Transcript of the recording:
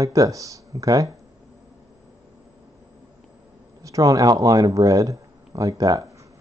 Like this, okay? Just draw an outline of red like that.